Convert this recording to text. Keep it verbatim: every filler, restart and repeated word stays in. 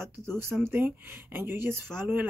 To do something and you just follow it.